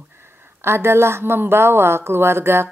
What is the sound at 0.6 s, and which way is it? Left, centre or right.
A woman's voice, right.